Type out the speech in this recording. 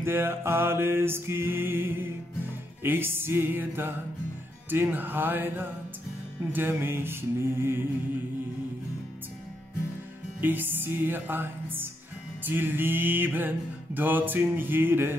Der alles gibt. Ich sehe dann den Heiland, der mich liebt. Ich sehe einst die Lieben dort in jedem.